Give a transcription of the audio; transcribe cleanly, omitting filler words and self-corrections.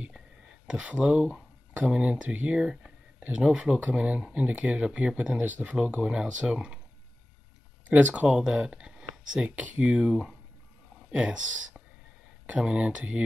The flow coming in through here. There's no flow coming in indicated up here, but then there's the flow going out. So let's call that, say, QS coming into here.